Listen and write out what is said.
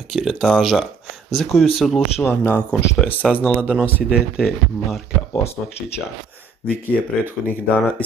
Kiretaža, za koju se odlučila nakon što je saznala da nosi dete Marka Osmakčića. Viki je prethodnih dana.